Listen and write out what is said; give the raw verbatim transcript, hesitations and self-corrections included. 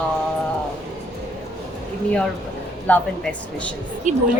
Give me your love and best wishes. কি বলবো?